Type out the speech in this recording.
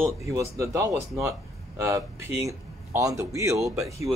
The dog was not peeing on the wheel, but he